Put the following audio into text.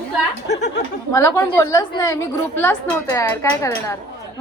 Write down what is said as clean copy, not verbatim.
मला कोण बोललंच नाही, मी ग्रुपलाच नव्हते यार, काय करणार.